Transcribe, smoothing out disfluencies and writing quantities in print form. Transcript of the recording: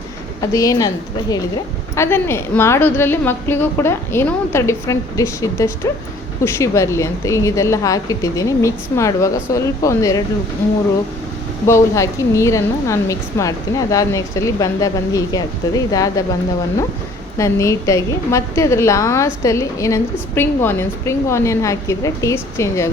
ಅದು ಏನಂತ ಹೇಳಿದರೆ, ಅದನ್ನೇ ಮಾಡೋದ್ರಲ್ಲಿ ಮಕ್ಕಳಿಗೂ ಕೂಡ ಏನೋ ಒಂಥರ ಡಿಫ್ರೆಂಟ್ ಡಿಶ್ ಇದ್ದಷ್ಟು ಖುಷಿ ಬರಲಿ ಅಂತ ಈಗ ಇದೆಲ್ಲ ಹಾಕಿಟ್ಟಿದ್ದೀನಿ. ಮಿಕ್ಸ್ ಮಾಡುವಾಗ ಸ್ವಲ್ಪ ಒಂದು 2-3 ಬೌಲ್ ಹಾಕಿ ನೀರನ್ನು ನಾನು ಮಿಕ್ಸ್ ಮಾಡ್ತೀನಿ. ಅದಾದ ನೆಕ್ಸ್ಟಲ್ಲಿ ಬಂದ ಬಂದು ಹೀಗೆ ಆಗ್ತದೆ. ಇದಾದ ಬಂದವನ್ನು ನಾನು ನೀಟಾಗಿ ಮತ್ತೆ ಅದರ ಲಾಸ್ಟಲ್ಲಿ ಏನಂದರೆ ಸ್ಪ್ರಿಂಗ್ ಆನಿಯನ್ ಹಾಕಿದರೆ ಟೇಸ್ಟ್ ಚೇಂಜ್ ಆಗುತ್ತೆ.